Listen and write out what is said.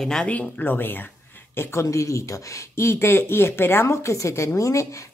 Nadie lo vea, escondidito. Y esperamos que se termine.